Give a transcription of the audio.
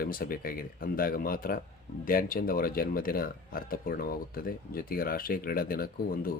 ಶ್ರಮಿಸಬೇಕಾಗಿದೆ. ಅಂದಾಗ ಮಾತ್ರ ಧ್ಯಾನ್ಚಂದ್ ಅವರ ಜನ್ಮದಿನ ಅರ್ಥಪೂರ್ಣವಾಗುತ್ತದೆ. ಜೊತೆಗೆ ರಾಷ್ಟ್ರೀಯ ಕ್ರೀಡಾ ದಿನಕ್ಕೂ ಒಂದು.